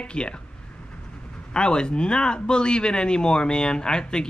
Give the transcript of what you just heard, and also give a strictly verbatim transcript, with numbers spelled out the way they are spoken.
Yeah. I was not believing anymore, man. I think